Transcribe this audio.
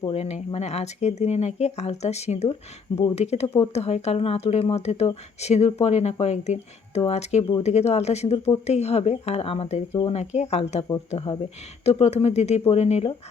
পরে নে। মানে আজকের দিনে নাকি আলতা সিঁদুর বৌদিকে তো পরতে হয়, কারণ আঁতুড়ের মধ্যে তো সিঁদুর পরে না কয়েকদিন। তো আজকে বৌদিকে তো আলতা সিঁদুর পরতেই হবে, আর আমাদেরকেও নাকি আলতা পরতে হবে। তো প্রথমে দিদি পরে নিল।